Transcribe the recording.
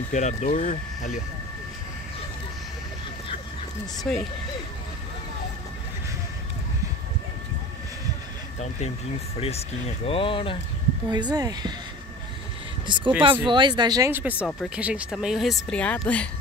Imperador, ali, ó. Isso aí. Tá um tempinho fresquinho agora. Pois é. Desculpa a voz da gente, pessoal, porque a gente tá meio resfriado.